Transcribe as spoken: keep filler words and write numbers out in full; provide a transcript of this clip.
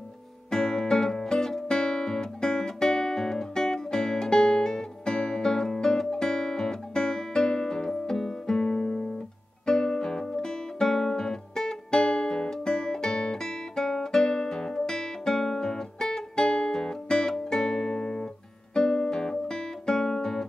(no speech)